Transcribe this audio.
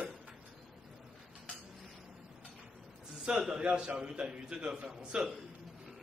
紫色的要小于等于这个粉红色。